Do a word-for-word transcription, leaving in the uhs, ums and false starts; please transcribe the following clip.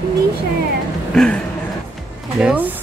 Hindi siya. Hello? Yes.